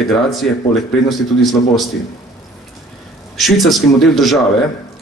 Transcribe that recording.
Integracije poleg prednosti tudi slabosti. Švicarski model države,